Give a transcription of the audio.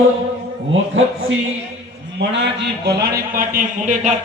વખતસિંહ મણાજી બલાણી પાટી મુડેઠા.